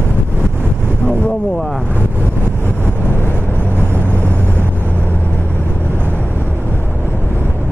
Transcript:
Então vamos lá.